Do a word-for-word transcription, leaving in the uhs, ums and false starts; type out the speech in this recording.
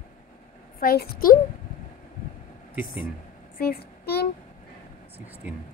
Fifteen? Fifteen. Fifteen. Sixteen.